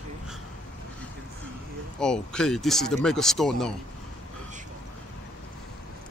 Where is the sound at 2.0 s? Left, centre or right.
Centre.